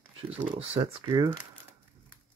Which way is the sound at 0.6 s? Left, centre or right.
Centre.